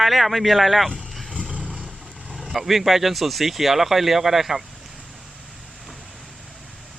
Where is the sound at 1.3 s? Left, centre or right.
Right.